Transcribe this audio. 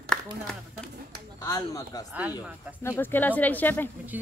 ¿Cómo se llama la persona? Alma Castillo. Alma Castillo. No, pues, ¿qué le va a decir ahí, chefe?